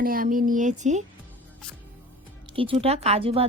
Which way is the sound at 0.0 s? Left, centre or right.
Right.